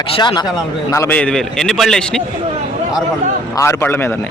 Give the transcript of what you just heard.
1,45,000. ఎన్ని పళ్ళు వేసినాయి? 6 పళ్ళ మీద ఉన్నాయి.